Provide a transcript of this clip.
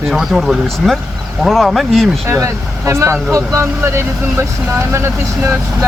Timur bölgesinde. Ona rağmen iyiymiş yani. Evet. Hemen Hastanelerde. toplandılar Eliz'in başına. Hemen ateşini ölçtüler.